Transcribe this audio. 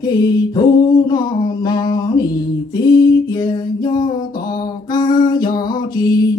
Khi thu nó mò nì chỉ tiền nhỏ tỏ ca gió chi.